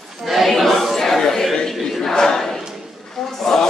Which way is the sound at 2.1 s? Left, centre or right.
Centre.